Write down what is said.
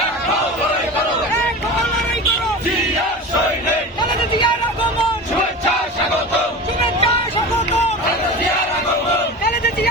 এক হও, লড়াই করো। জিয়ার সৈনিক। খালেদা জিয়ার আগমন। শুভেচ্ছা স্বাগত। শুভেচ্ছা স্বাগত। খালেদা জিয়ার আগমন। খালেদা জিয়া।